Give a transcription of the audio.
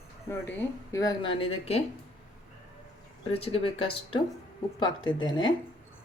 ನೋಡಿ, ಇವಾಗ ನಾನು ಇದಕ್ಕೆ ರುಚಿಗೆ ಬೇಕಷ್ಟು ಉಪ್ಪು ಹಾಕ್ತಿದ್ದೇನೆ.